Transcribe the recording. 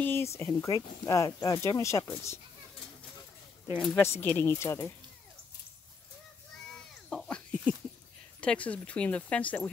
And great German Shepherds. They're investigating each other. Oh, Tex is between the fence that we